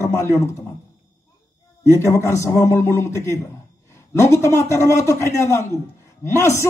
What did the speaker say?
Maliwa noqu tamata. Ia kevaka era sa vakamalumalumutaki ira, noqu tamata era vakatokai na yacaqu, masu.